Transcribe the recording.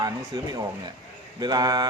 อ่านหนังสือไม่ออกเนี่ย เวลา